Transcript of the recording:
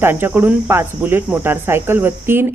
त्यांच्याकडून 5 bullet motorcycle व 3.